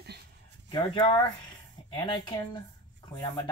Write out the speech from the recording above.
Jar Jar, Anakin, Queen Amidala.